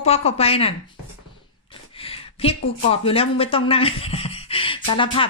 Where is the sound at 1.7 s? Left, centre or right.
Centre.